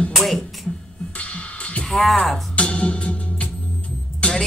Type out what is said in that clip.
Wake. Have. Ready?